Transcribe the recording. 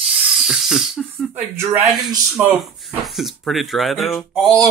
Like dragon smoke. It's pretty dry though. All